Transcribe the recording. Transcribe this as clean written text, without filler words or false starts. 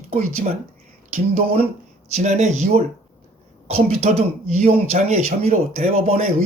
있지만 김동원은 지난해 2월 컴퓨터 등 이용장애 혐의로 대법원에